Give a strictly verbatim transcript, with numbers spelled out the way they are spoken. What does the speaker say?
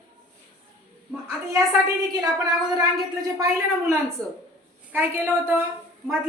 मग आता यासाठी देखील आपण अगोदर रांगेतलं जे पाहिलं ना मुलांचं, काय केलं होतं? मधलं.